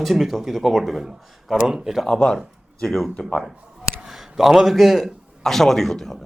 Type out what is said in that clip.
মৃত, কিন্তু কবর দেবেন না, কারণ এটা আবার জেগে উঠতে পারে। তো আমাদেরকে আশাবাদী হতে হবে।